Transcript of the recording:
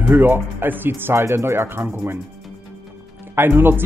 Höher als die Zahl der Neuerkrankungen.